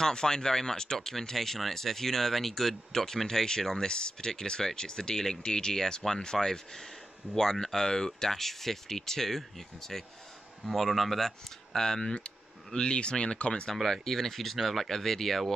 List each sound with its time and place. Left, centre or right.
0.0 s speech: centre
13.8 s speech: centre